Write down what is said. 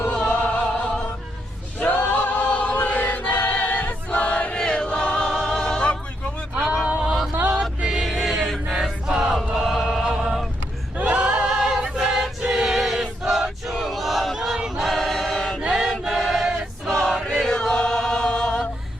Щоби не сварила, а мати не спала, та все чисто чула, та й мене не сварила.